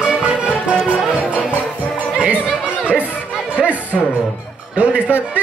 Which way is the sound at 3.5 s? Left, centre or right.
Right.